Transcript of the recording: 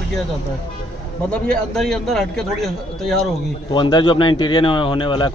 किया जाता है। मतलब ये अंदर ही अंदर हटके थोड़ी तैयार होगी। तो अंदर जो अपना इंटीरियर होने वाला है।